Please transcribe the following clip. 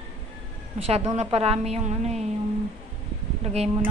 Masyadong naparami yung ano eh, yung lagay mo ng